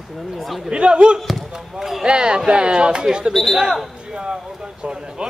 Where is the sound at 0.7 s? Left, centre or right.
Right.